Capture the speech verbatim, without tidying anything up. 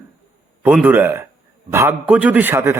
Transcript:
বন্ধুরা, ভাগ্য যদি সাথে।